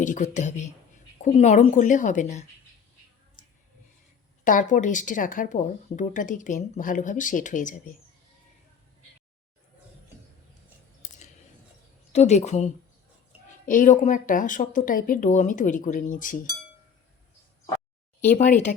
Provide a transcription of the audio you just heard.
তৈরি করতে হবে, খুব নরম করলে হবে না। তারপর রেস্টে রাখার পর ডোটা দেখবেন ভালোভাবে সেট হয়ে যাবে। তো দেখুন, এই রকম একটা শক্ত টাইপের ডো আমি তৈরি করে নিয়েছি। এবার এটা